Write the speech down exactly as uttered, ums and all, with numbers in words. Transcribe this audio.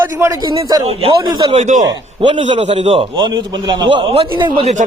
ಮಾಡಕ್ಕೆ ಇನ್ನೇನು sir? Own use ಅಲ್ವಾ ಇದು? ಓನ್ ಯೂಸ್ ಅಲ್ವಾ ಸರ್ ಇದು? ಓನ್ ಯೂಸ್ ಬಂದಿಲ್ಲ ನಾವು. ಒಂದ್ ಇನ್ನೇನ್ ಬಂದಿದೆ ಸರ್?